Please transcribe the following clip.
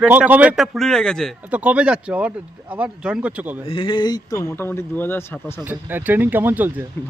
কবে পেটটা ফুলে রয়ে গেছে। তো কবে যাচ্ছ আবার? আবার জয়েন করছো কবে? এই তো মোটামুটি 2027 28। ট্রেনিং কেমন চলছে?